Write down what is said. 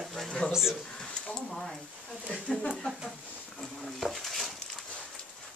Oh, my.